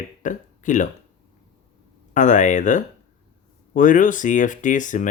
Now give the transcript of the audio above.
8 kilo. അതായത് ഒരു CFT.